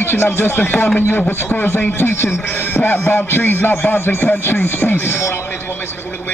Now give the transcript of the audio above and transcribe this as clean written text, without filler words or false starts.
I'm just informing you of what schools ain't teaching. Plant bomb trees, not bombs in countries. Peace.